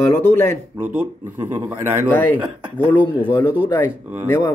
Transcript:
Bluetooth lên. Bluetooth vãi đái luôn. Đây, volume của Bluetooth đây. Vâng. Nếu mà.